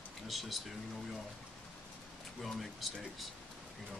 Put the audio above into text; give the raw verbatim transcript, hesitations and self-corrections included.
That's just it. You know, we all we all make mistakes. You know.